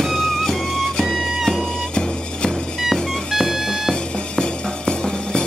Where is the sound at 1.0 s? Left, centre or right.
Centre.